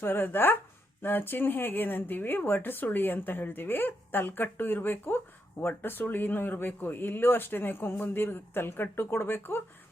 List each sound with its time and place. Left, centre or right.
0.0 s speech: left